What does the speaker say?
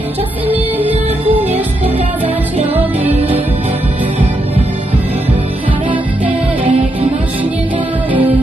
Czasem jednak umiesz pokazać rogi. Charakterek masz niemały.